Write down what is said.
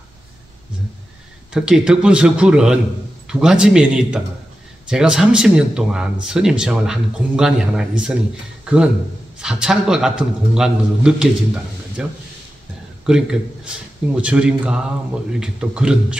특히 덕분스쿨은 두 가지 면이 있다. 제가 30년 동안 스님 생활을 한 공간이 하나 있으니 그건 사찰과 같은 공간으로 느껴진다는 거죠. 그러니까 뭐 절인가 뭐 이렇게 또 그런.